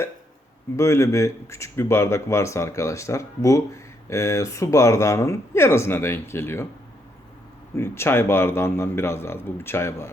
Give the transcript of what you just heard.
Böyle bir küçük bir bardak varsa arkadaşlar, bu su bardağının yarısına denk geliyor. Çay bardağından biraz daha az. Bu bir çay bardağı.